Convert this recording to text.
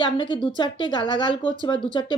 আপনাকে দু চারটে গালাগাল করছে বা দু চারটে।